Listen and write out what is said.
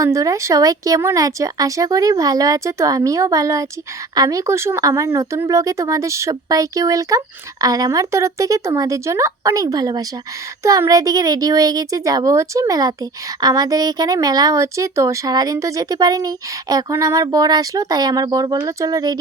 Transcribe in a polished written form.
বন্ধুরা, সবাই কেমন আছো? আশা করি ভালো আছো। তো আমিও ভালো আছি। আমি কুসুম, আমার নতুন ব্লগে তোমাদের সবাইকে welcome, আর আমার তরফ থেকে তোমাদের জন্য অনেক ভালোবাসা। তো আমরা এদিকে রেডি হয়ে গেছি, যাব হচ্ছে মেলাতে। আমাদের এখানে মেলা হচ্ছে, তো সারাদিন তো যেতে পারিনি। এখন আমার বর আসলো, তাই আমার বর বললো চলো রেডি।